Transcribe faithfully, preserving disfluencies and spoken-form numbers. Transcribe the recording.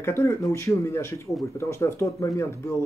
Который научил меня шить обувь, потому что в тот момент был